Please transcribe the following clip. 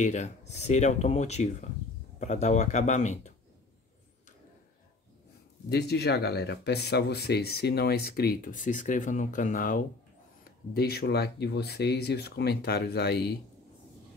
Cera automotiva, para dar o acabamento. Desde já, galera, peço a vocês, se não é inscrito, se inscreva no canal, deixe o like de vocês e os comentários aí.